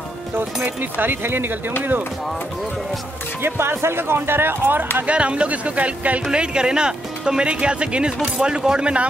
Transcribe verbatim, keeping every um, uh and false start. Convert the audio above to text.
तो उसमें इतनी सारी थैलियाँ निकलती होंगी। तो ये पार्सल का काउंटर है और अगर हम लोग इसको कैलकुलेट करें ना तो मेरे ख्याल से Guinness book world record में नाम।